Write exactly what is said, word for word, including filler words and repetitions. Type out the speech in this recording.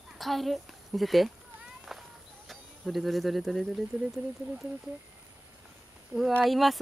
カエル。見せて。どれどれどれどれどれどれどれどれどれどれ。うわ、います。